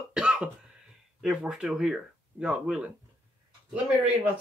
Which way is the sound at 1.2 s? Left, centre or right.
Centre.